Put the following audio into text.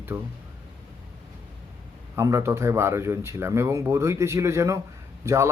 আমরা তথায় 12 জন ছিলাম এবং বোধ হইতেছিল যেন জ্বালা।